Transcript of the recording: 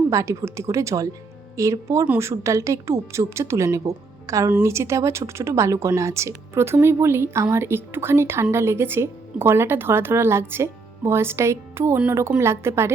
বাটি ভর্তি করে জল। এরপর মুসুর ডালটা একটু উপচে উপচে তুলে নেব, কারণ নিচেতে আবার ছোট ছোট বালুকণা আছে। প্রথমেই বলি, আমার একটুখানি ঠান্ডা লেগেছে, গলাটা ধরা ধরা লাগছে, ভয়েসটা একটু অন্যরকম লাগতে পারে।